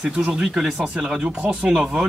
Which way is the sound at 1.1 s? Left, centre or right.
Right.